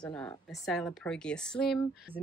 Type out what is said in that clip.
On a Sailor Pro Gear Slim.